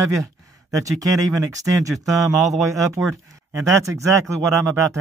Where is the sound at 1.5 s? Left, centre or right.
Right.